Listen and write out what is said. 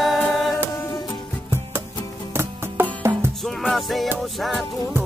Sumasayaw sa tunog.